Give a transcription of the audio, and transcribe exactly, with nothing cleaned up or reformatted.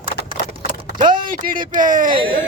Jai TDP.